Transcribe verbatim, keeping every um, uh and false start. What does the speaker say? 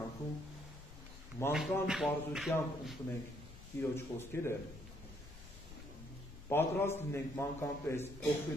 Կյանքում մանկան պարզությամբ ընդունենք Տիրոջ խոսքերը, պատրաստ լինենք մանկան պես փոխվելու։